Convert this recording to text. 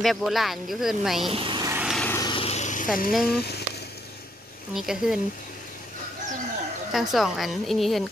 แบบโบราณอยู่เฮือนไม้ ชั้นหนึ่ง อันนี้ก็เฮือน ทั้งสองอัน อันนี้เฮือน